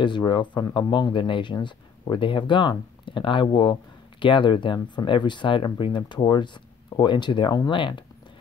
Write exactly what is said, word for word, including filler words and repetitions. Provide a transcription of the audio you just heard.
Israel from among the nations where they have gone, and I will gather them from every side and bring them towards or into their own land.